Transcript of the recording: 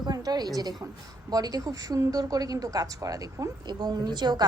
এই যে দেখুন, বডিতে খুব সুন্দর করে কিন্তু কাজ করা দেখুন, এবং নিচেও।